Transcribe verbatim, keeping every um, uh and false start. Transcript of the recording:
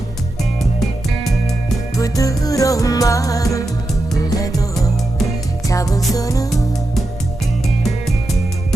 부드러운 말을 해도 잡은 손은.